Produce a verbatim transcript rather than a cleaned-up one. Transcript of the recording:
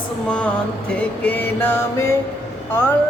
আসমান থেকে নামে।